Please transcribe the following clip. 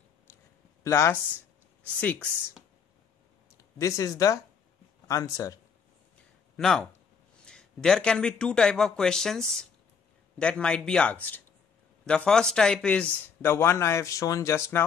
plus 6. This is the answer. Now, there can be two type of questions that might be asked. The first type is the one I have shown just now.